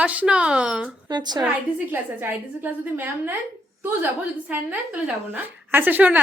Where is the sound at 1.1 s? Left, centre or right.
Right.